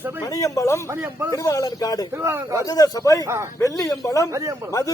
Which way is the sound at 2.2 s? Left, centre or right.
Right.